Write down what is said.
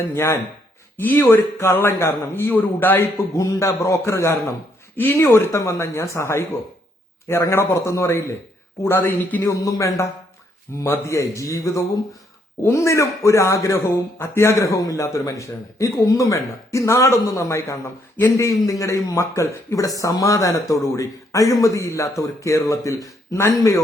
ഞാൻ ഈ ഒരു കള്ളൻ കാരണം, ഈ ഒരു ഉഡായിപ്പ് ഗുണ്ട ബ്രോക്കർ കാരണം ഇനി ഒരുത്തൻ വന്നാൽ ഞാൻ സഹായിക്കോ? ഇറങ്ങണ പുറത്തെന്ന് പറയില്ലേ? കൂടാതെ എനിക്കിനി ഒന്നും വേണ്ട, മതിയായി. ജീവിതവും ഒന്നിലും ഒരു ആഗ്രഹവും അത്യാഗ്രഹവും ഇല്ലാത്തൊരു മനുഷ്യനാണ്. എനിക്കൊന്നും വേണ്ട. ഈ നാടൊന്ന് നന്നായി കാണണം. എന്റെയും നിങ്ങളുടെയും മക്കൾ ഇവിടെ സമാധാനത്തോടുകൂടി അഴിമതിയില്ലാത്ത ഒരു കേരളത്തിൽ നന്മയോ.